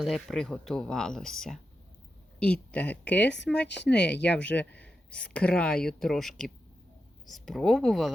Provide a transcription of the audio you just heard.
Але приготувалося. І таке смачне, я вже з краю трошки спробувала.